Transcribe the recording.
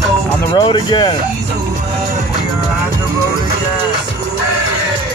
On the road again. We are on the road again.